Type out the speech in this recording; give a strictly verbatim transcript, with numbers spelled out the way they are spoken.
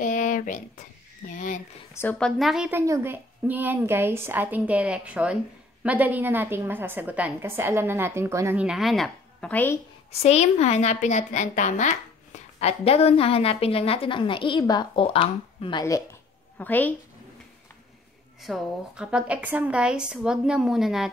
Parent. Yan. So, pag nakita nyo, nyo yan, guys, sa ating direction, madali na nating masasagutan kasi alam na natin kung anong hinahanap. Okay? Same, hahanapin natin ang tama. At daron, hahanapin lang natin ang naiiba o ang mali. Okay? So, kapag exam, guys, wag na muna natin.